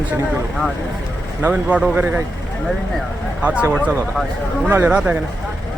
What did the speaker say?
नवीन plot वगैरे काही? नवीन नाही. आज शेवटचाच होता. उन्हाळे राहत आहे का नाही?